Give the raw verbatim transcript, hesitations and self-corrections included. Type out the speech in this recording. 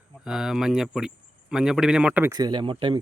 ആ, മഞ്ഞപ്പൊടി മഞ്ഞപ്പൊടി പിന്നെ മുട്ട മിക്സ് ചെയ്തല്ലേ? മുട്ട.